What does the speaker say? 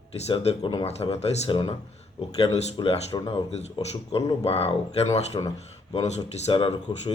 টিচারদের কোনো মাথা ব্যথাই ছিল না, ও কেন স্কুলে আসলো না, ওকে অসুখ করলো বা ও কেন আসলো না, বরঞ্চ টিচার আরও খুশি।